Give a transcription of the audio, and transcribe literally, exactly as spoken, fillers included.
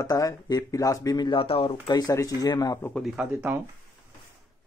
है, ये पिलास भी मिल जाता है और कई सारी चीज़ें मैं आप लोग को दिखा देता हूँ।